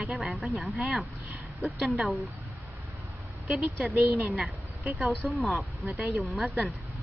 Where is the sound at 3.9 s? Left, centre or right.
Right.